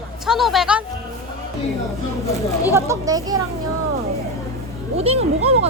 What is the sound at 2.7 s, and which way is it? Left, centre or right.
Speech, centre.